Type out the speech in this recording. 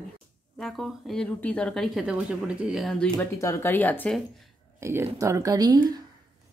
দেখো এই যে রুটি তরকারি খেতে বসে পড়েছি, যেখানে দুই বাটি তরকারি আছে, এই যে তরকারি।